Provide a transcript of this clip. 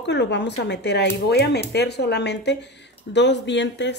Lo vamos a meter ahí. Voy a meter solamente 2 dientes.